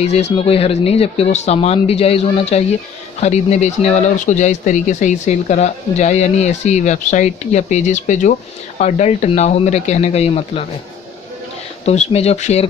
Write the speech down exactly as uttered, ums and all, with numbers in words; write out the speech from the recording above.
है, इसमें कोई हर्ज नहीं, जबकि वो सामान भी जायज़ होना चाहिए ख़रीदने बेचने वाला, और उसको जायज़ तरीके से ही सेल करा जाए, यानी ऐसी वेबसाइट या पेजेस पे जो अडल्ट ना हो, मेरे कहने का ये मतलब है। तो उसमें जब शेयर।